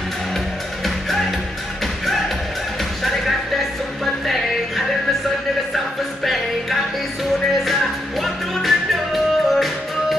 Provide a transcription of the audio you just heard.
Hey, hey. Shawty got that super thing, hot in the sun in the south of Spain. Got me soon as I walk through the door.